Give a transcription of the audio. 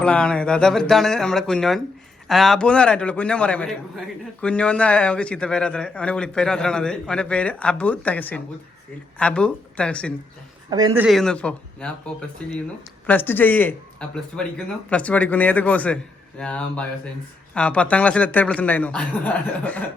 ആണ് ഇതാണ് നമ്മുടെ കുഞ്ഞോൻ. അബു എന്ന് പറയാൻ പറ്റുള്ളൂ, കുഞ്ഞോൻ പറയാൻ പറ്റില്ല. കുഞ്ഞോന്ന് നമുക്ക് ചീത്ത പേരത്ര, അവനെ വിളിപ്പേര് മാത്രമാണത്. അവന്റെ പേര് അബു തഹസിൻ. അബു തഹസിൻ. അപ്പൊ എന്ത് ചെയ്യുന്നു ഇപ്പോ? ഞാൻ ഇപ്പോ പ്ലസ് 2 ചെയ്യുന്നു. പ്ലസ് 2 ചെയ്യേ? പ്ലസ് 2 പഠിക്കുന്നു. പ്ലസ് 2 പഠിക്കുന്നു. ഏത് കോഴ്സ്? ഞാൻ ബയോസയൻസ്. ആ, 10ാം ക്ലാസ്സിൽ എത്ര പ്ലസ് ഉണ്ടായിരുന്നു?